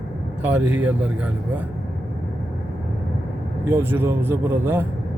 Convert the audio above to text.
Tarihi yerler galiba. Yolculuğumuzu burada.